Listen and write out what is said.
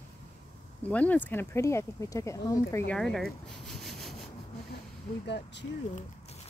One was kind of pretty. I think we took it home for yard art. We got two.